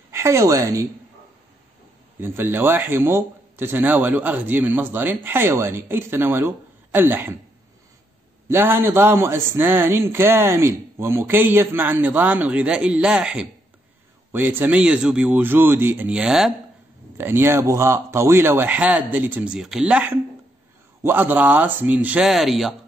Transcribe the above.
حيواني. إذن فاللواحم تتناول أغذية من مصدر حيواني، أي تتناول اللحم. لها نظام أسنان كامل ومكيف مع النظام الغذائي اللاحم، ويتميز بوجود أنياب، فأنيابها طويلة وحادة لتمزيق اللحم، وأضراس منشارية.